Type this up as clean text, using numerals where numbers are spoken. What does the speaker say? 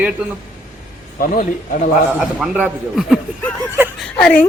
Rate ಪನೋಲಿ. ಅದು ಪಂಡ್ರಾಪಿಜ. ಅರೆ.